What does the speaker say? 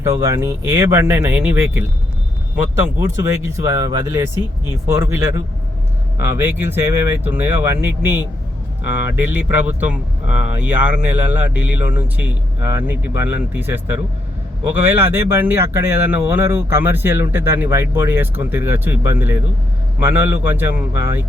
కానీ ఏ బండి అయినా, ఎనీ వెహికల్, మొత్తం గూడ్స్ వెహికల్స్ వదిలేసి ఈ four wheeler vehicles ఏవేవైతే ఉన్నాయో అవన్నిటినీ ఢిల్లీ ప్రభుత్వం ఈ 6 నెలల ఢిల్లీలో నుంచి అన్నిటి బండ్లను తీసేస్తారు. ఒకవేళ అదే బండి అక్కడ ఏదన్నా ఓనరు కమర్షియల్ ఉంటే దాన్ని వైట్ బోర్డు వేసుకొని తిరగచ్చు, ఇబ్బంది లేదు. మనోళ్ళు కొంచెం.